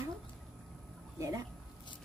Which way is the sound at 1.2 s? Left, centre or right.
Right.